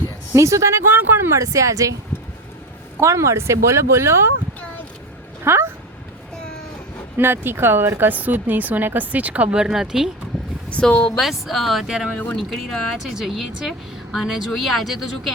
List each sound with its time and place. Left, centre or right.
0.3 s speech: right
1.4 s speech: right
3.0 s speech: right
5.5 s speech: right
7.2 s a woman's voice: right; by 10.1 s centre
10.7 s speech: centre
11.2 s speech: centre
12.1 s speech: left
12.4 s speech: centre